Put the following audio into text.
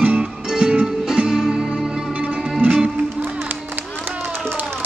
(no speech)